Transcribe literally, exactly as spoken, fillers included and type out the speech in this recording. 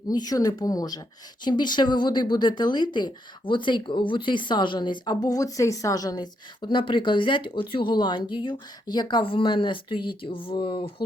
Нічого не поможе. Чим більше ви води будете лити в оцей, в оцей сажанець або в оцей сажанець. От, наприклад, взяти оцю Голландію, яка в мене стоїть в.